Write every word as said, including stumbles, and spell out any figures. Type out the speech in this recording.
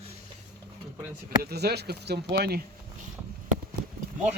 Ну, в принципі, Д Т З-шка в цьому плані. Може.